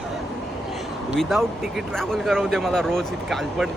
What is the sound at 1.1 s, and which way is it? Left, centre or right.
Speech, centre.